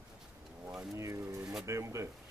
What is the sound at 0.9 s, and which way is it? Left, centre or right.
Speech, right.